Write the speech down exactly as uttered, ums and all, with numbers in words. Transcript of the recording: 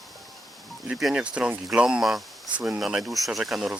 Lipienie pstrągi, Glomma, słynna, najdłuższa rzeka Norwegii.